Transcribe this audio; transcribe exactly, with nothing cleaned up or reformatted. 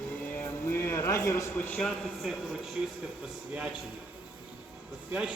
Ми раді розпочати це урочисте посвячення. Посвячення.